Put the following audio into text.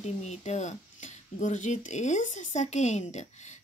Centimeter. Gurjit is second.